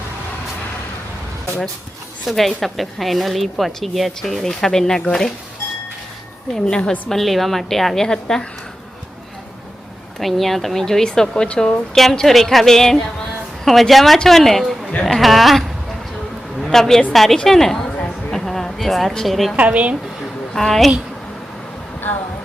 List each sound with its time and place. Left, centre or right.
2.2 s a woman's voice: centre
6.5 s speech: centre
7.1 s a woman's voice: centre
10.2 s speech: centre; by 11.8 s left
11.9 s a woman's voice: centre
16.7 s a woman's voice: centre
18.3 s a sound: centre
19.5 s speech: right
20.5 s a woman's voice: centre